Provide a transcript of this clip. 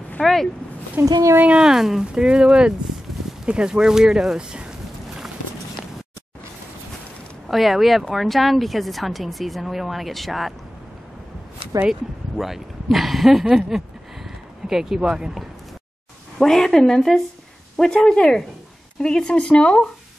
All right, continuing on through the woods because we're weirdos. Oh yeah, we have orange on because it's hunting season. We don't want to get shot. Right? Right. Okay, keep walking. What happened, Memphis? What's out there? Did we get some snow?